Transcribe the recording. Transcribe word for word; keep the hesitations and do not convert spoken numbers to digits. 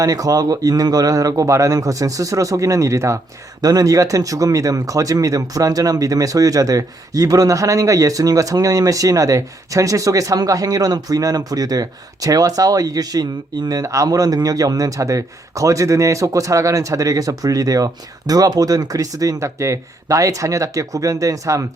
안에 거하고 있는 거라고 말하는 것은 스스로 속이는 일이다. 너는 이 같은 죽은 믿음, 거짓 믿음, 불완전한 믿음의 소유자들, 입으로는 하나님과 예수님과 성령님을 시인하되 현실 속의 삶과 행위로는 부인하는 부류들, 죄와 싸워 이길 수 있, 는 아무런 능력이 없는 자들, 거짓 은혜에 속고 살아가는 자들에게서 분리되어 누가 보든 그리스도인답게, 나의 자녀답게 구별된 삶,